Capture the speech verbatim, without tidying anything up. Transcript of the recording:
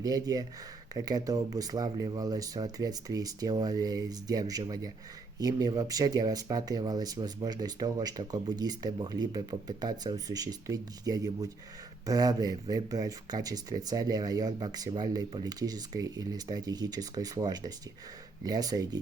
Как это обуславливалось в соответствии с теорией сдерживания. Ими вообще не рассматривалась возможность того, что коммунисты могли бы попытаться осуществить где-нибудь прорыв, выбрать в качестве цели район максимальной политической или стратегической сложности для соединения.